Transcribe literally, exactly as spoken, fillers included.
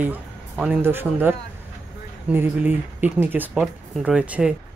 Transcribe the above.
অনিন্দ্য সুন্দর নিরিবিলি picnic spot রয়েছে।